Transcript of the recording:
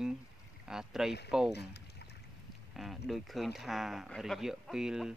ត្រីពង ដូចឃើញថារយៈពេល។